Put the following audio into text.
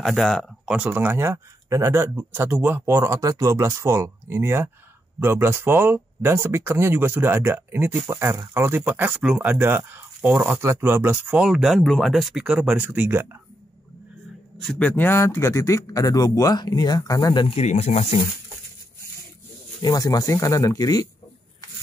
Ada konsol tengahnya dan ada satu buah power outlet 12 volt. Ini ya, 12 volt dan speakernya juga sudah ada. Ini tipe R. Kalau tipe X belum ada power outlet 12 volt dan belum ada speaker baris ketiga. Seatbeltnya 3 titik, ada dua buah ini ya, kanan dan kiri masing-masing. Ini masing-masing kanan dan kiri.